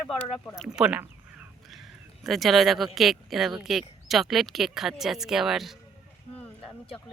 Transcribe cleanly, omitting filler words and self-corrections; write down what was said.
বড়রা প্রণাম। প্রণাম। তো চলো, দেখো কেক, দেখো cake, chocolate cake খাচ্ছে আজকে আবার। আমি চকলেট।